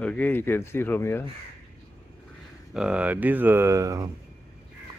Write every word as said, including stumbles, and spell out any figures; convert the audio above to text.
Okay, you can see from here. Uh, this uh,